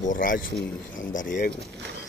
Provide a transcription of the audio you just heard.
Borracho y andariego.